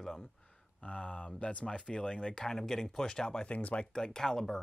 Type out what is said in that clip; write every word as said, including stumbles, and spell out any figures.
Them. Um, that's my feeling. They're kind of getting pushed out by things like, like Caliburn.